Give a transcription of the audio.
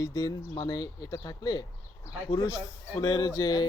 দিন মানে এটা থাকলে পুরুষ ফুলের যে।